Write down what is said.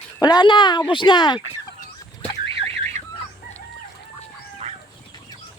Wala na, ubos na.